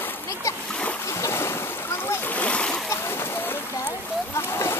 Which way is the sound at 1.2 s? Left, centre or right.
Left.